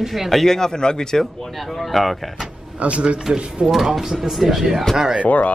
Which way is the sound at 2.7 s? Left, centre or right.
Right.